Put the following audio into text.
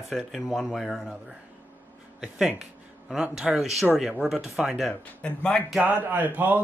In one way or another. I think. I'm not entirely sure yet. We're about to find out. And my God, I apologize.